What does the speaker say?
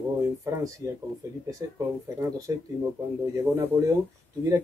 En Francia con Fernando VII, cuando llegó Napoleón, tuviera.